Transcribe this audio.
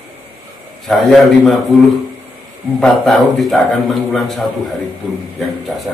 Saya 54 tahun tidak akan mengulang satu hari pun yang sudah saya.